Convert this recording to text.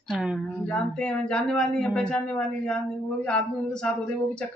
जानते हैं, जानने वाली हैं, पहचानने वाली जानने, वो भी आदमी उनके साथ होते हैं, वो भी चक्कर।